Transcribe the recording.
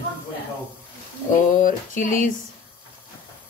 और चिलीज।